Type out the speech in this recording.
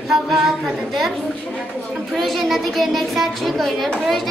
Havva Alp adadı. Projenin adı Geleneksel Çocuk Oyunları. Projede